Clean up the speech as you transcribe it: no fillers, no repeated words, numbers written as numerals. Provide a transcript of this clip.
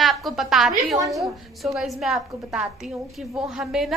आपको बताती हूँ। सो गाइस मैं आपको बताती हूँ कि वो हमें ना।